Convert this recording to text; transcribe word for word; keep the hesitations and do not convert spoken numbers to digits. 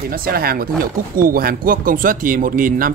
Thì nó sẽ là hàng của thương hiệu Cuckoo của Hàn Quốc, công suất thì một nghìn năm.